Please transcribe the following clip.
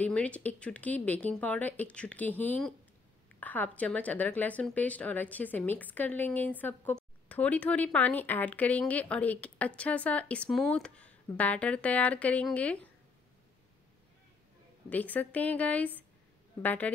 मिर्च, एक चुटकी बेकिंग पाउडर, एक चुटकी हींग, हाफ चम्मच अदरक लहसुन पेस्ट और अच्छे से मिक्स कर लेंगे इन सबको। थोड़ी थोड़ी पानी ऐड करेंगे और एक अच्छा सा स्मूथ बैटर तैयार करेंगे। देख सकते हैं गाइस, बैटर।